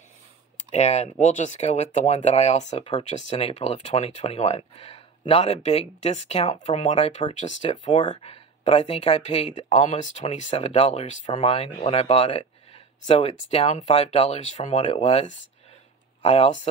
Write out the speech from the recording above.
And we'll just go with the one that I also purchased in April of 2021. Not a big discount from what I purchased it for, but I think I paid almost $27 for mine when I bought it. So it's down $5 from what it was. I also